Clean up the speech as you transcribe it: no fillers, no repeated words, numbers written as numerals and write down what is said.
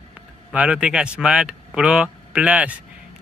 Maruti का smart pro plus.